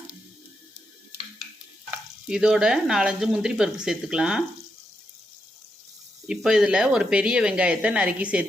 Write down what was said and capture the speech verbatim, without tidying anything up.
இதோட நாலஞ்சு முந்திரி பருப்பு சேர்த்துக்கலாம். இப்போ இதில் ஒரு பெரிய வெங்காயத்தை நறுக்கி சேர்த்து.